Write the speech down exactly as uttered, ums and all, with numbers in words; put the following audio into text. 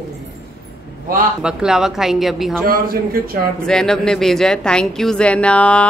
वाह, बकलावा खाएंगे अभी हम। चार जन के चार। जैनब ने भेजा है, thank you Zainab.